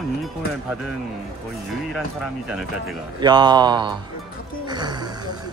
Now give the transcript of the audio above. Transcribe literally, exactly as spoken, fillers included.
유니폼을 받은 거의 유일한 사람이지 않을까 제가. 야.